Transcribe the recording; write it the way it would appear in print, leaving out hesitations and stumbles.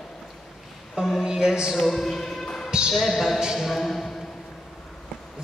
O mój Jezu, przebacz nam.